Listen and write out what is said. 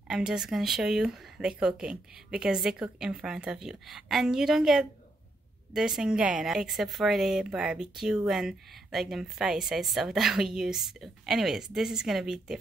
I'm just gonna show you the cooking because they cook in front of you and you don't get this in Guyana except for the barbecue and like them fireside stuff that we used to. Anyways, this is gonna be different.